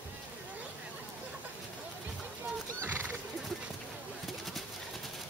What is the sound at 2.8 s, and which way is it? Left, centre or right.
Horse, right.